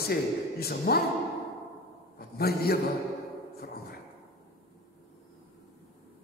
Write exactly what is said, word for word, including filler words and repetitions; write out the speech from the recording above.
Sê, hier's 'n man wat my lewe verander het.